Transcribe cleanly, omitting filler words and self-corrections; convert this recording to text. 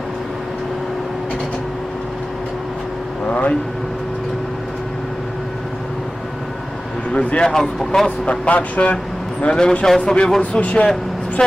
No i już by zjechał z pokosu, tak patrzę. Będę musiał sobie w Ursusie.